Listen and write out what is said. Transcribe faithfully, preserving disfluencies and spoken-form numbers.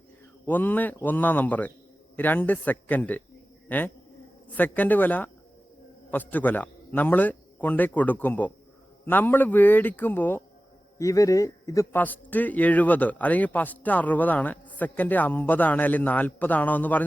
ഒന്ന് ഒന്നാം നമ്പർ, രണ്ട് സെക്കൻഡ്. ഏ സെക്കൻഡ് കൊല, ഫസ്റ്റ് കൊല നമ്മൾ കൊണ്ടുപോയി കൊടുക്കുമ്പോൾ, നമ്മൾ മേടിക്കുമ്പോൾ ഇവർ ഇത് ഫസ്റ്റ് എഴുപത് അല്ലെങ്കിൽ ഫസ്റ്റ് അറുപതാണ്, സെക്കൻഡ് അമ്പതാണ്, അല്ലെങ്കിൽ നാൽപ്പതാണോ എന്ന് പറഞ്ഞ്.